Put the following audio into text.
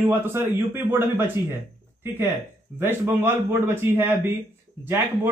हुआ तो sir UP board अभी बची है, ठीक है, वेस्ट बंगाल बोर्ड बची है अभी, जैक बोर्ड।